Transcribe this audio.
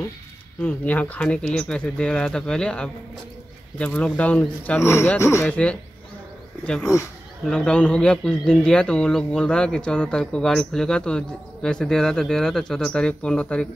यहाँ खाने के लिए पैसे दे रहा था पहले। अब जब लॉकडाउन चालू हो गया तो पैसे, जब लॉकडाउन हो गया कुछ दिन दिया तो वो लोग बोल रहा है कि 14 तारीख को गाड़ी खुलेगा, तो पैसे दे रहा था, 14 तारीख 15 तारीख।